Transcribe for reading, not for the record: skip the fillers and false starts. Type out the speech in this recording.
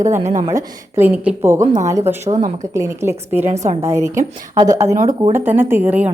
തന്നെ നമ്മൾ ക്ലിനിക്കിൽ പോകും. 4 വർഷവും നമുക്ക് ക്ലിനിക്കൽ എക്സ്പീരിയൻസ് ഉണ്ടായിരിക്കും. അതിനോട് കൂടെ തന്നെ തിയറി.